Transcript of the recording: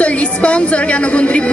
Gli sponsor che hanno contribuito.